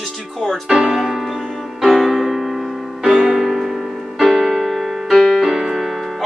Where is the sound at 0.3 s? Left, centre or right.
Centre.